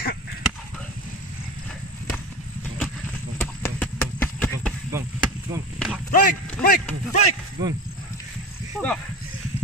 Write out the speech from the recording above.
Break! Break! Break! Bang.